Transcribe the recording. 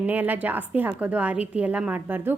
ಎಣ್ಣೆ ಎಲ್ಲ ಜಾಸ್ತಿ ಹಾಕೋದು ಆ ರೀತಿ ಎಲ್ಲ ಮಾಡಬಾರ್ದು.